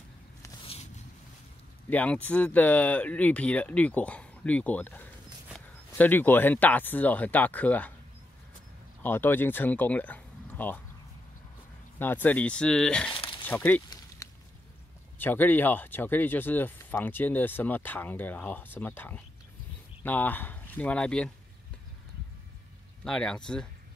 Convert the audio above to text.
两只的绿皮的绿果的，这绿果很大只哦，很大颗啊，哦，都已经成功了，哦。那这里是巧克力，巧克力哈，巧克力就是坊间的什么糖的了哈，什么糖。那另外那边那两只。